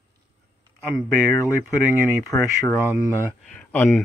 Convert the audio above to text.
I'm barely putting any pressure on